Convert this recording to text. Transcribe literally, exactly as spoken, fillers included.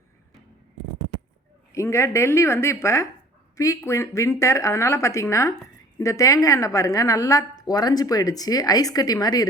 இங்கே டெல்லி வந்து இப்போ பீக் வின்டர், அதனால் பார்த்திங்கன்னா இந்த தேங்காய் எண்ணெய் பாருங்கள் நல்லா உறைஞ்சி போயிடுச்சு, ஐஸ் கட்டி மாதிரி.